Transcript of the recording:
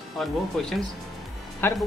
और वो क्वेश्चंस हर बुक।